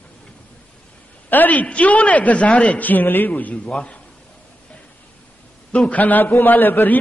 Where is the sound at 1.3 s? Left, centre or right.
Left.